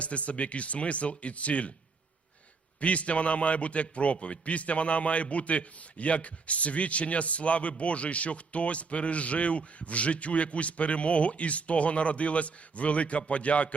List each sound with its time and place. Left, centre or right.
0.0 s a man's voice: left
2.8 s a man's voice: left